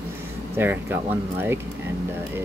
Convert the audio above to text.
There, got one leg, and it